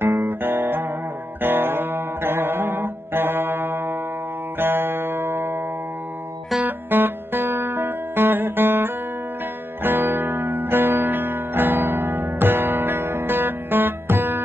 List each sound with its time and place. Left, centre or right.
0.0 s guitar: right
1.4 s music: right
6.6 s music: right